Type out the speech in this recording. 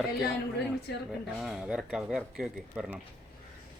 എല്ലാരും കൂടി ഒരുമിച്ച് ഇറക്കണ്ട. ആ, അത് ഇറക്കാതെ ഇറക്കി വെക്ക് വരണം.